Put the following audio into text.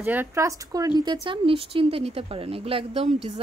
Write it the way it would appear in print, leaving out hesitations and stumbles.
যারা ট্রাস্ট করে নিতে চান নিশ্চিন্তে নিতে পারেন। এগুলো একদম।